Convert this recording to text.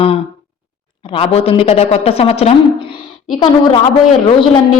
రాబోతుంది కదా కొత్త సంవత్సరం. ఇక నువ్వు రాబోయే రోజులన్నీ.